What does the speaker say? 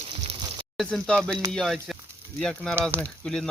Презентабельні яйця, як на різних кулінарних.